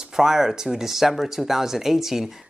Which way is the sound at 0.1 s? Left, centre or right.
Centre.